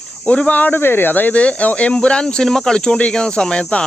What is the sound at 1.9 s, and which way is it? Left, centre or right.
Speech, centre.